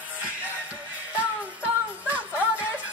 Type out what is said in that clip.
トントントン、そうです。